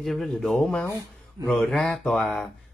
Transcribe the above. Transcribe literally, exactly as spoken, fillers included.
Đổ máu rồi ra tòa.